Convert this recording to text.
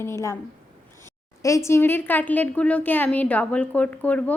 নিলাম। এই চিংড়ির কাটলেটগুলোকে আমি ডবল কোট করব।